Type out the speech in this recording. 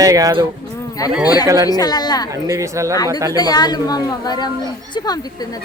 కాదు, మా కోరికలన్నీ అన్ని విషయాల్లో మా తల్లి వరం ఇచ్చి పంపిస్తున్నది.